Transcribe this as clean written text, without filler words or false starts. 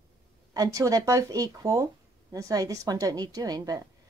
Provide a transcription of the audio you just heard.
Until they're both equal. I say this one don't need doing, but.